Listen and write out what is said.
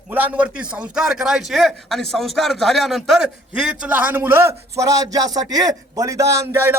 मुलांवरती संस्कार करायचे आणि संस्कार झाल्यानंतर हीच लहान मुलं स्वराज्यासाठी बलिदान द्यायला.